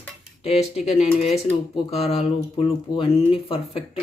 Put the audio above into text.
టేస్టీగా నేను వేసిన ఉప్పు కారాలు పులుపు అన్నీ పర్ఫెక్ట్.